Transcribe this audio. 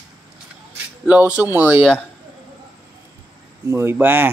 Lô số 10 13.